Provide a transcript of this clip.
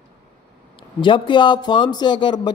जबकि आप फार्म से अगर।